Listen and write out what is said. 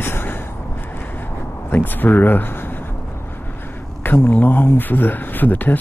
Thanks for coming along for the test.